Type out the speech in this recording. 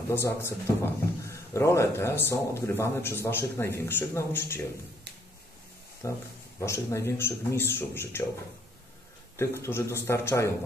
Do zaakceptowania. Role te są odgrywane przez waszych największych nauczycieli, tak? Waszych największych mistrzów życiowych. Tych, którzy dostarczają